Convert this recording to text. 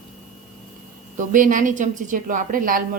તો 2 નાની ચમચી જેટલો આપણે લાલ